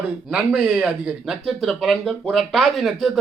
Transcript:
நன்மையை அதிகரி. நட்சத்திர பலன்கள். புரட்டாதி நட்சத்திர.